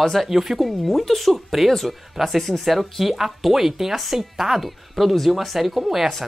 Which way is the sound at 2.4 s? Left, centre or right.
Centre.